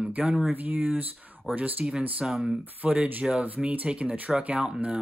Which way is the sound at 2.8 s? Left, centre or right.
Right.